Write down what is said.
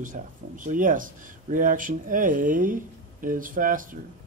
Half of them. So yes, reaction A is faster.